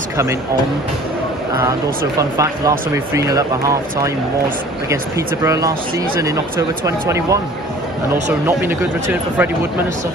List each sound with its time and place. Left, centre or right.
1.6 s speech: centre
8.5 s speech: centre